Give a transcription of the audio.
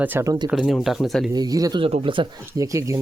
छाटून तिकडे नेऊन टाकणं चालू आहे. गिरे तुझं टोपलं, चल एक एक घेऊन.